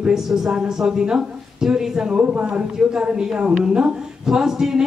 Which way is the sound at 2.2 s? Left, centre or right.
Right.